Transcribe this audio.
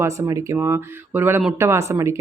வாசம் அடிக்குமா, ஒருவேளை முட்டை வாசம் அடிக்குமா?